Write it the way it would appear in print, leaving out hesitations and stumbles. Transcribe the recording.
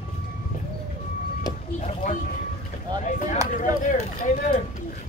Hey, right there. Stay there.